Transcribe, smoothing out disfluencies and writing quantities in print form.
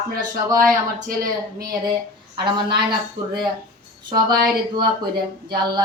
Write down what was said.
আপনারা সবাই আমার ছেলে মেয়েরে আর আমার নায়নাথপুরে সবাই রে দোয়া করেন যে আল্লাহ।